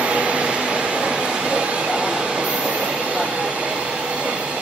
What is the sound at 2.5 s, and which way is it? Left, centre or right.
Train, right.